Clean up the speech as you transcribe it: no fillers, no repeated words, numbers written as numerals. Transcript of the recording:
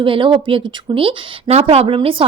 వేలో ఉపయోగించుకుని నా ప్రాబ్లమ్ని.